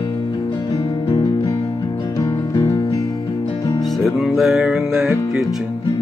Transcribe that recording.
Sitting there in that kitchen.